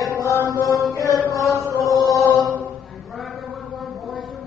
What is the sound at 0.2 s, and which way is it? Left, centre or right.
Mantra, left.